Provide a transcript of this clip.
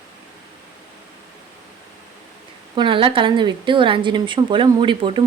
இப்போ நல்லா கலந்து விட்டு ஒரு 5 நிமிஷம் போல் மூடி போட்டு.